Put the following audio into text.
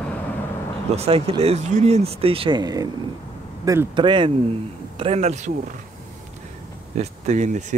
Los Ángeles Union Station del tren al sur. Este viene siendo.